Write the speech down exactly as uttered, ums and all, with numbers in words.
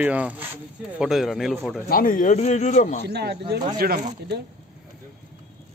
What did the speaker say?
Photo తీరా, నీళ్ళు photo. Nani ఏడు ఏడు అమ్మా. చిన్న చూడమ్మా.